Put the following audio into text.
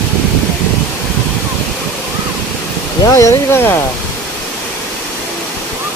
ஏன் இறங்கிட்டாங்க?